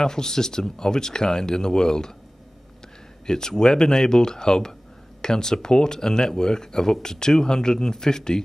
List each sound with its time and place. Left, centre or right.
0.0 s speech: left
3.3 s speech: left